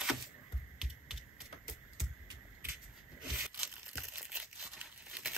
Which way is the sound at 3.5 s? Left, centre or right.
Centre.